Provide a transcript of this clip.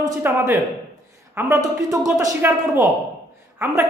উচিত আমাদের। আমরা তো কৃতজ্ঞতা স্বীকার করব। আমরা।